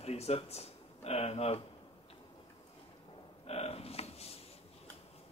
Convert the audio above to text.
Priset.